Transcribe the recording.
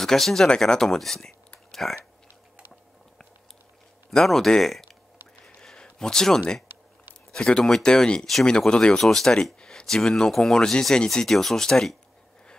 難しいんじゃないかなと思うんですね。はい。なので、もちろんね、先ほども言ったように趣味のことで予想したり、自分の今後の人生について予想したり、